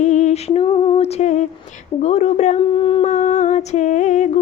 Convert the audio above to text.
વિષ્ણુ છે, ગુરુ બ્રહ્મા છે.